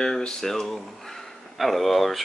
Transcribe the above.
Carousel. I love Oliver.